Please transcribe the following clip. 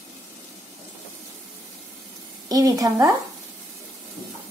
ఈ విధంగా.